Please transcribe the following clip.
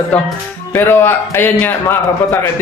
To. Pero ayan nga mga kapatak, ito.